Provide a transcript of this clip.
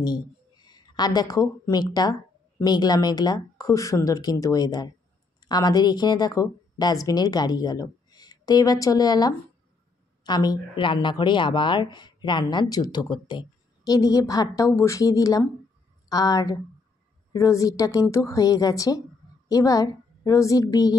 আর দেখো মেঘটা মেঘলা মেঘলা, খুব সুন্দর কিন্তু ওয়েদার। আমাদের এখানে দেখো ডাস্টবিনের গাড়ি গেল। তো এবার চলে এলাম আমি রান্নাঘরে আবার রান্নার যুদ্ধ করতে। এদিকে ভাতটাও বসিয়ে দিলাম, আর রোজিরটা কিন্তু হয়ে গেছে। এবার রোজির।